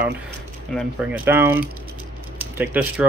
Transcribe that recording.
And then bring it down. Take this